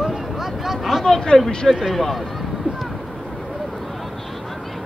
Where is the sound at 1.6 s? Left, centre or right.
Centre.